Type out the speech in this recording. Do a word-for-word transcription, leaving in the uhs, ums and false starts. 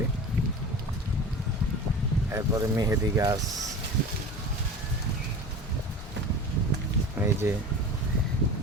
এরপরে মেহেদি গাছ, এই যে।